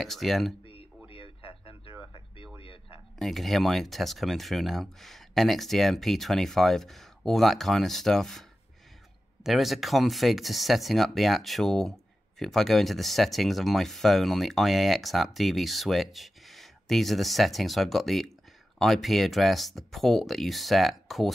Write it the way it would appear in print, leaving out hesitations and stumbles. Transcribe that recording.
NXDN. You can hear my test coming through now. NXDN, P25, all that kind of stuff. There is a config to setting up the actual, if I go into the settings of my phone on the IAX app, DV Switch, these are the settings. So I've got the IP address, the port that you set, call